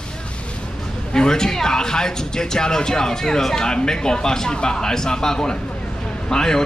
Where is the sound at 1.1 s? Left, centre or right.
Centre.